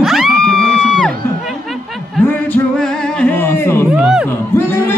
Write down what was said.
가겠습니다. 널 좋아해. 왔어, 왔어, 왔어.